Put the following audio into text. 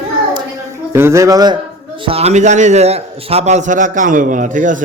কিন্তু যেভাবে আমি জানি যে সাপাল ছাড়া কাম হইব না, ঠিক আছে।